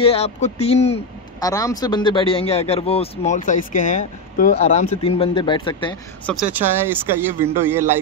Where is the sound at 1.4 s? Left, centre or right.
Centre.